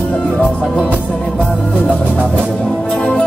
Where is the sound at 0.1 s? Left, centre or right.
Left.